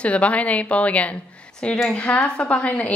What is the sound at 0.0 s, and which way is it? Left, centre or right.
A woman's voice, left.